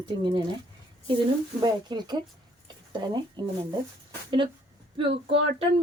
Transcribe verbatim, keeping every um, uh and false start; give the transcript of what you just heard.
ഇങ്ങനെയാണ്. ഇതിനും ബാക്കിലേക്ക് കിട്ടാൻ ഇങ്ങനെയുണ്ട്. പിന്നെ കോട്ടൺ.